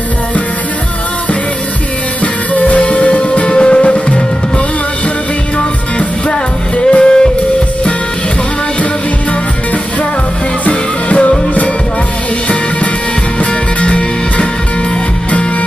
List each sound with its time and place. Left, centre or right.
2.5 s music: left
3.8 s music: left
6.8 s music: left
10.6 s music: left
13.4 s music: left